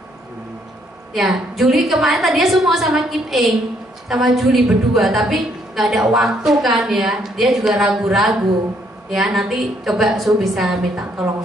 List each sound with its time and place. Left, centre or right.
1.1 s a woman's voice: centre